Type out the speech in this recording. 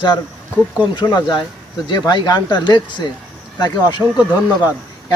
Sir খুব কম শোনা যায়। তো যে ভাই গানটা লিখছে তাকে অসংখ্য ধন্যবাদ।